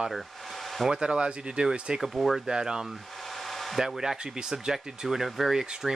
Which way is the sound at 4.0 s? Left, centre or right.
Centre.